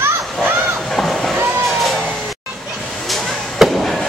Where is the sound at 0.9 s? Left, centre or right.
Centre.